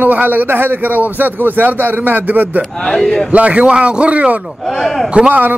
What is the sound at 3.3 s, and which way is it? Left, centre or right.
A man's voice, right.